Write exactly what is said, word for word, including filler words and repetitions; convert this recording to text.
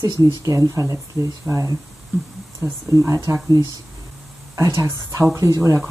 Sich nicht gern verletzlich, weil das im Alltag nicht alltagstauglich oder